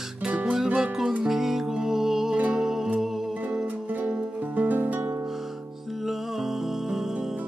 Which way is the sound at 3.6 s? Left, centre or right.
Right.